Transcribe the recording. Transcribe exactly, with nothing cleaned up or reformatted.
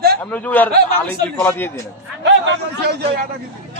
আপনি ওই যে আর আলি দুই কলা দিয়ে দিন।